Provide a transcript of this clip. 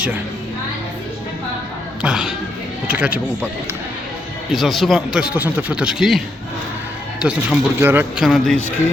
Ach, poczekajcie, bo upadł. I zasuwam, to są te fryteczki. To jest ten hamburgerek kanadyjski.